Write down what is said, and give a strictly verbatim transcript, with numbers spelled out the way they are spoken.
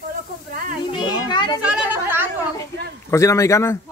Ni mexicana, solo los tacos. ¿Cocina mexicana?